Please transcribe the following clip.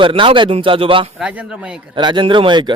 नाव काय तुमचं आजोबा? राजेंद्र मयेकर. राजेंद्र मयेकर.